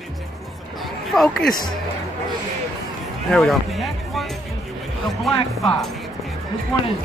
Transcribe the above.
Focus. There we go. The next one is the black box. This one is